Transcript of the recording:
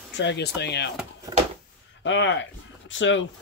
Drag this thing out. Alright, so